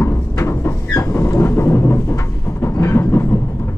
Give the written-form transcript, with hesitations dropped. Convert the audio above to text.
(no speech)